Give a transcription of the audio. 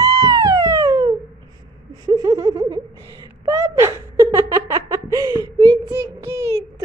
Papá, mi chiquito.